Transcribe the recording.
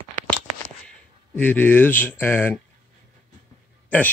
It is an